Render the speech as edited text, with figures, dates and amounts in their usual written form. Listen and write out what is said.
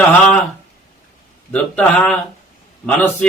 ದೃಪ್ತಃ Manasvi.